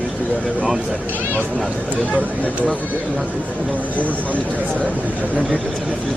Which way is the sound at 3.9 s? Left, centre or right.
Left.